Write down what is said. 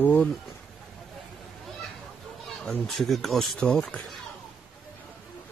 عند شقق أوزتورك.